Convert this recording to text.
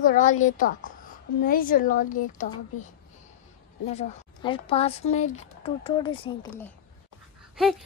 चला लेता, मैं चला लेता अभी। मेरे पास में टूटोड़ी साइकिल है।